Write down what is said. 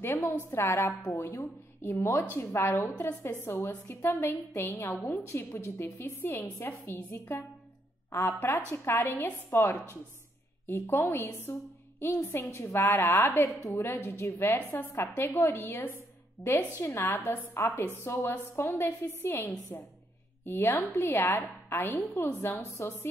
Demonstrar apoio e motivar outras pessoas que também têm algum tipo de deficiência física a praticarem esportes e, com isso, incentivar a abertura de diversas categorias destinadas a pessoas com deficiência e ampliar a inclusão social.